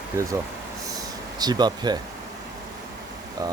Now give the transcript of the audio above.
그래서 집 앞에.